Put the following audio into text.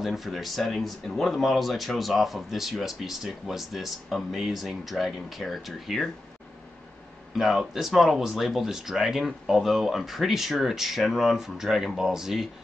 In for their settings, and one of the models I chose off of this USB stick was this amazing dragon character here. Now, this model was labeled as Dragon, although I'm pretty sure it's Shenron from Dragon Ball Z.